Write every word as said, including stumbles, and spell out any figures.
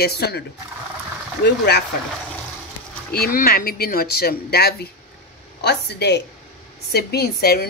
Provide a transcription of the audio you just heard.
Yɛsɔ no do. Woehur afa do. Iyi me maame bi na ɔkyerɛ me, Davi. Ɔse dɛ sɛ beans ɛre.